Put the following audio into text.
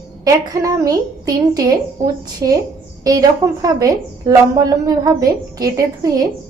এখানে আমি তিনটে উচ্ছে এইরকমভাবে লম্বালম্বিভাবে কেটে ধুয়ে।